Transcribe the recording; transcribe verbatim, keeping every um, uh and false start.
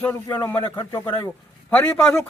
રૂપિયાનો મને ખર્ચો કરાવ્યો. ફરી પાછું.